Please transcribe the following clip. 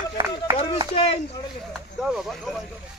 Service change.